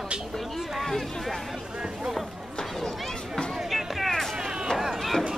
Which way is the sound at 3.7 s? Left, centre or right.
Centre.